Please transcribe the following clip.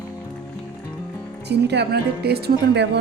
চিনিটা আপনাদের টেস্ট মতন ব্যবহার।